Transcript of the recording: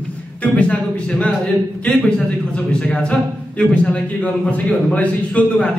त्यो पैसाको विषयमा केही पैसा चाहिँ खर्च भइसकेको छ, यो पैसालाई के गर्नुपर्छ कि भनेर मलाई चाहिँ सोध्नु भएको।